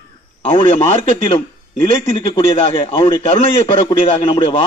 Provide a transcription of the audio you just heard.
அவனுடைய மார்க்கத்திலும் நிலைத்து நிற்கக்கூடியதாக, அவனுடைய கருணையை பெறக்கூடியதாக நம்முடைய.